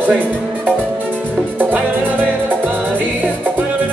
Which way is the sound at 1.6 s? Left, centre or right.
Right.